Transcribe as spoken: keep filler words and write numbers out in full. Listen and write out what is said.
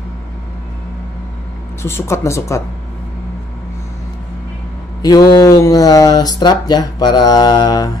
Susukat na sukat. Yung uh, strap niya para.